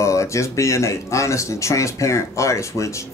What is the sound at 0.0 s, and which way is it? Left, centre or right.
Speech, left.